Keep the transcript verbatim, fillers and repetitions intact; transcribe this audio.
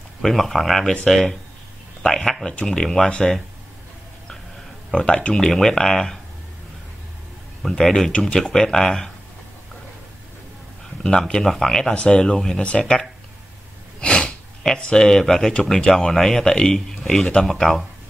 Với mặt phẳng a bê xê, tại H là trung điểm của a xê. Rồi tại trung điểm của ét a, mình vẽ đường trung trực của ét a nằm trên mặt phẳng ét a xê luôn thì nó sẽ cắt ét xê và cái trục đường tròn hồi nãy tại Y, Y là tâm mặt cầu.